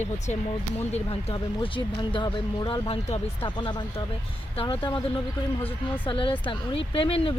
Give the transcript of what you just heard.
হচ্ছে মন্দির ভাঙতে হবে, মসজিদ ভাঙতে হবে, মোরাল ভাঙতে হবে, স্থাপনা ভাঙতে হবে। তাহলে তো আমাদের নবী করিম হযরত মুহাম্মদ সাল্লাল্লাহু আলাইহি ওয়াসাল্লাম উনি প্রেমের নবী।